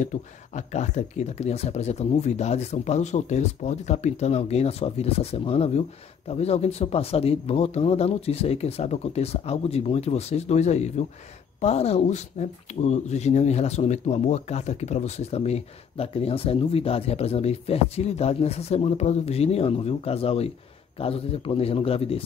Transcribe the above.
A carta aqui da criança representa novidades, então para os solteiros pode estar pintando alguém na sua vida essa semana, viu? Talvez alguém do seu passado aí voltando a dar notícia aí, quem sabe aconteça algo de bom entre vocês dois aí, viu? Para os virginianos em relacionamento no amor, a carta aqui para vocês também da criança é novidade, representa bem fertilidade nessa semana para os virginianos, viu? O casal aí, caso esteja planejando gravidez.